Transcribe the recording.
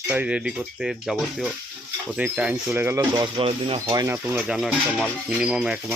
Ready করতে যাবতীয় ওতেই টাইম চলে গেল। 10-12 দিনে হয় না, তোমরা জানো একটা মাল মিনিমাম 1 মাস।